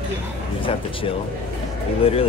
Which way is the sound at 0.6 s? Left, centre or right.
Centre.